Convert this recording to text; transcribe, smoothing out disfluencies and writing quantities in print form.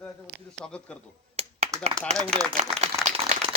वतीने स्वागत करतो. एकदा टाळ्या उद्या.